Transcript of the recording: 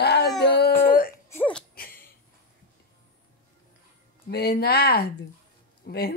Bernardo! Bernardo!